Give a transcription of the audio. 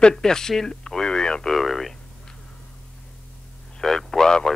Peu de persil? Oui, un peu, oui. Sel, poivre.